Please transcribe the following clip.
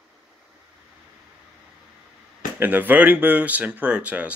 In the voting booths and protests.